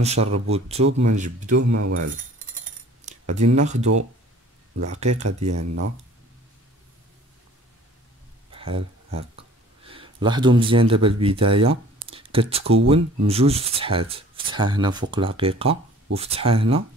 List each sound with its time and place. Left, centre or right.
0.0 s speech: centre
1.6 s speech: right
3.3 s speech: right
3.5 s speech: centre
5.5 s speech: right
8.5 s a sound: centre
9.8 s speech: centre